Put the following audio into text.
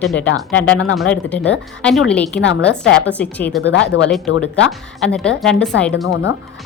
കേട്ടോ. രണ്ടെണ്ണം നമ്മൾ എടുത്തിട്ടുണ്ട്. അതിന്റെ ഉള്ളിലേക്ക് നമ്മൾ സ്ട്രാപ്പ് സ്റ്റിച്ച് ചെയ്തത് ഇതുപോലെ ഇട്ട് കൊടുക്കുക. എന്നിട്ട് രണ്ട് സൈഡിൽ നിന്ന് ഒന്ന്